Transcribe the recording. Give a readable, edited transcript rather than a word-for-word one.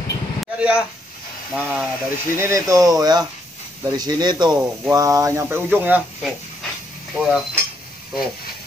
Ya dia. Nah, dari sini nih tuh ya. Dari sini tuh gua nyampe ujung ya. Tuh. Tuh ya. Tuh.